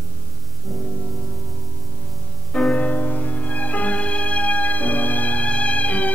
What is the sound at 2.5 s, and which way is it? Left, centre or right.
Music, centre.